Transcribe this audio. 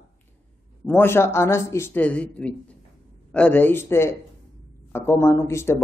Mosha Anas ishte 10 vit. Edhe ishte akoma nuk ishte.